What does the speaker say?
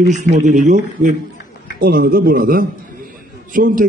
Üst modeli yok ve olanı da burada. Son tek.